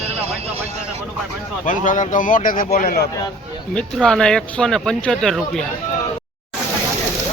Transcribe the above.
75 તો મોટેથી બોલેલો હતો. મિત્રો, આના 175 રૂપિયા.